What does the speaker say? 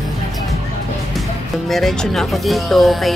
Dumiretso na ako dito kay